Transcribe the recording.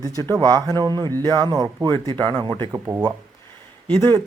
ശ്രദ്ധിച്ചിട്ട് വാഹനമൊന്നും ഇല്ല എന്ന് ഉറപ്പ് വരുത്തിയിട്ടാണ് അങ്ങോട്ടേക്ക് പോവുക. ഇത്.